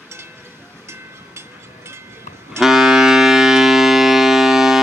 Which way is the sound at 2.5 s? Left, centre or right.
Centre.